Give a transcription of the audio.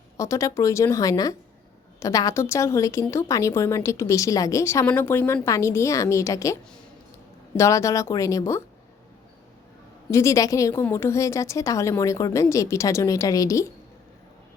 অতটা প্রয়োজন হয় না, তবে আতপ চাল হলে কিন্তু পানির পরিমাণটা একটু বেশি লাগে। সামান্য পরিমাণ পানি দিয়ে আমি এটাকে দলা দলা করে নেব। যদি দেখেন এরকম মুঠো হয়ে যাচ্ছে তাহলে মনে করবেন যে পিঠার জন্য এটা রেডি।